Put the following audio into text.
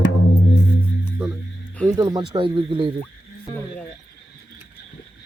మీ ఇంట్లో మనిషికి 5 వీరికి లేరు.